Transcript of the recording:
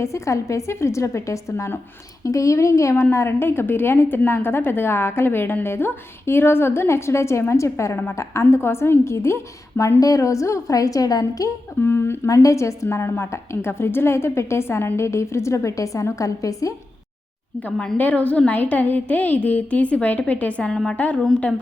కలిపేసి ఫ్రిడ్జ్లో పెట్టేస్తున్నాను. ఇంకా ఈవినింగ్ ఏమన్నారంటే, ఇంకా బిర్యానీ తిన్నాం కదా, పెద్దగా ఆకలి వేయడం లేదు, ఈ రోజు వద్దు నెక్స్ట్ డే చేయమని చెప్పారనమాట. అందుకోసం ఇంక ఇది మండే రోజు ఫ్రై చేయడానికి మండే చేస్తున్నాను అనమాట. ఇంకా ఫ్రిడ్జ్లో అయితే పెట్టేశానండి, డీప్ ఫ్రిడ్జ్లో పెట్టేశాను కలిపేసి. ఇంకా మండే రోజు నైట్ అయితే ఇది తీసి బయట పెట్టేశాను అనమాట. రూమ్.